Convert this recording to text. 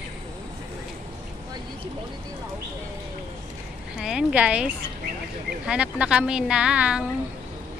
Ayan guys. Hanap na kami ng